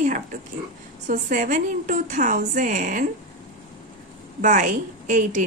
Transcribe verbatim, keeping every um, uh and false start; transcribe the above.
We have to keep. So seven into thousand by eighteen.